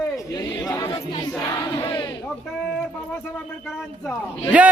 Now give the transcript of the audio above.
Doctor Babasaheb आंबेडकरांचा.